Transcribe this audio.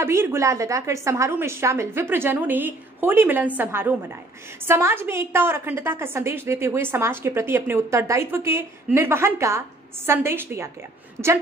अबीर गुलाल लगाकर समारोह में शामिल विप्रजनों ने होली मिलन समारोह मनाया। समाज में एकता और अखंडता का संदेश देते हुए समाज के प्रति अपने उत्तरदायित्व के निर्वहन का संदेश दिया गया।